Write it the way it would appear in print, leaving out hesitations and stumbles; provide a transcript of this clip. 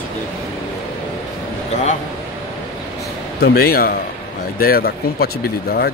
Dentro do carro. Também a ideia da compatibilidade.